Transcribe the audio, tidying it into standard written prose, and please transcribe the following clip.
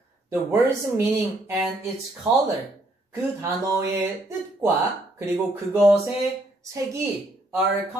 The word's meaning and its color. 그 단어의 뜻과 그리고 그것의 색이 are.